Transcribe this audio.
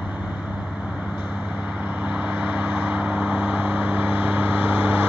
(no speech)